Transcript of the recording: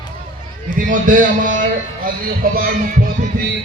ইতিমধ্যে আমাৰ আজিৰ সভাৰ মুখ্য অতিথি।